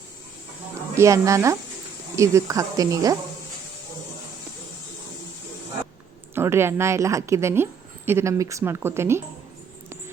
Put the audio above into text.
ಈ ಅನ್ನನ ಇದಕ್ಕೆ ಹಾಕ್ತೇನೆ ಈಗ. ನೋಡ್ರಿ, ಅನ್ನ ಎಲ್ಲ ಹಾಕಿದ್ದೇನೆ. ಇದನ್ನು ಮಿಕ್ಸ್ ಮಾಡ್ಕೋತೇನೆ.